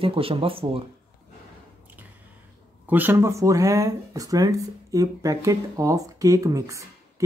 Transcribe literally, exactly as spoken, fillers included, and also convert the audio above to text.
Question number four. Question number four है students, a packet of cake mix.